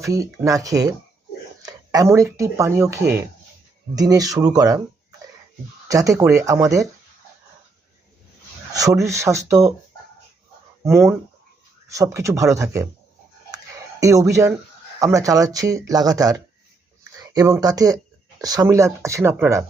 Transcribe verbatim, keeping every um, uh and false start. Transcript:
Coffee না খেয়ে এমন একটি পানীয় খেয়ে দিনের শুরু করা, যাতে করে আমাদের শরীর স্বাস্থ্য, মন সব কিছু ভালো থাকে। এই অভিযান আমরা চালাচ্ছি লাগাতার এবং তাতে সামিল আছেন আপনারা।